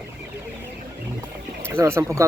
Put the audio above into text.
Зараз вам покажу.